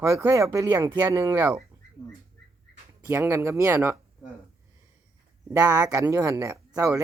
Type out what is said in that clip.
ข้อยเคยเอาไปเลี้ยงเที่ยหนึ่งแล้ว เถียงกันกับเมียเนาะ เออ ด่ากันอยู่หั่นแหละเช้า